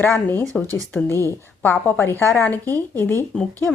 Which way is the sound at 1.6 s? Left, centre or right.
Left.